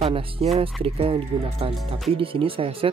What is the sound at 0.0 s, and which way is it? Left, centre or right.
Speech, centre.